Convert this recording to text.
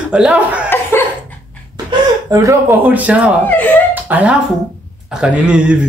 Alafu ametoka kwa hot shower. Alafu akanini hivi.